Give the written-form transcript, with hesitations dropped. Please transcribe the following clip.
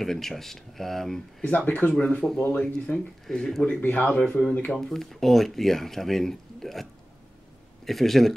Of interest. Is that because we're in the Football League, do you think? Would it be harder if we were in the conference? Oh, yeah. I mean, if it was in the